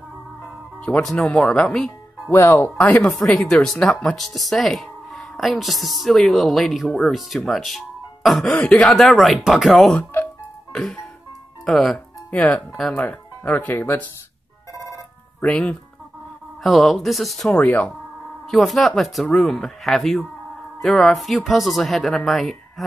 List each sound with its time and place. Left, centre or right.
1.0 s speech: centre
2.3 s speech: left
3.0 s speech: centre
8.5 s speech: centre
8.9 s speech: centre
10.7 s music: centre
11.6 s speech: centre
12.4 s speech: centre
15.4 s speech: centre
16.6 s speech: centre
17.5 s speech: centre
18.5 s speech: centre